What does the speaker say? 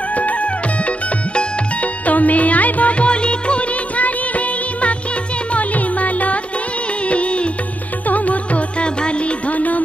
ତମେ ଆଇବ ବୋଲି କୁରି ଝାରି ହେଇ ମାଖିছে ମଲି ମାଲତୀ, ତମର କଥା ଭାଲି ଧନ।